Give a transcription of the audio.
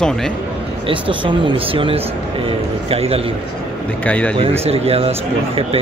Son, ¿eh? Estos son municiones de caída libre. De caída libre. Pueden ser guiadas por GPS.